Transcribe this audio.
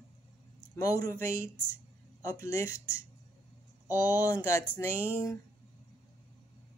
Motivate, uplift, all in God's name.